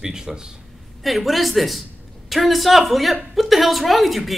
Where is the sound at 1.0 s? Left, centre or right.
Centre.